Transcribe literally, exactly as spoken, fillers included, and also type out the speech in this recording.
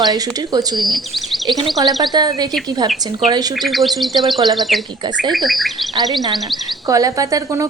কড়াইশুটির কচুরি নিয়ে। এখানে কলা পাতা দেখে কী ভাবছেন, কড়াইশুটির কচুরিতে আবার কলা পাতার কী কাজ, তাই তো? আরে না না, কলা পাতার কোনো।